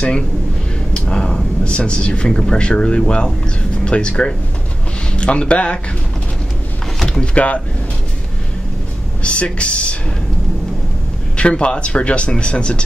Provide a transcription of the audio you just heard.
It senses your finger pressure really well. It plays great. On the back, we've got 6 Trimpots for adjusting the sensitivity.